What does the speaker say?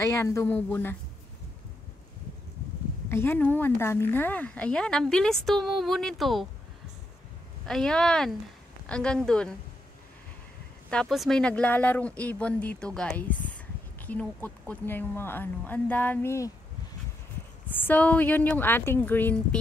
Ayan, tumubo na. Ayan oh, ang dami na. Ayan, ang bilis tumubo nito. Ayan, hanggang dun. Tapos may naglalarong ibon dito, guys. Kinukutkot niya yung mga ano. Ang dami. So, yun yung ating green pea.